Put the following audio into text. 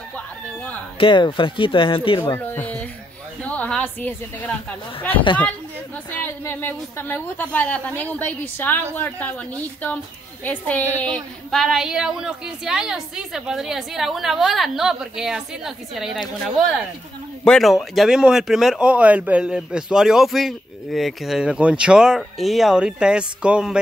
Guarde, guay. Qué fresquito de sentir, va. No, ajá, sí, se siente gran calor. Pero igual, no sé, me gusta para también un baby shower, está bonito. Para ir a unos 15 años, sí se podría decir. A una boda, no, porque así no quisiera ir a alguna boda. Bueno, ya vimos el primer el vestuario outfit, que con short, y ahorita es con